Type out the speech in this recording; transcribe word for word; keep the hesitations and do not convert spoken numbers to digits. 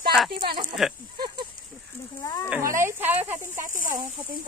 टाटी बाना मड़ई छावे खातिर टाटी बाना खातिर।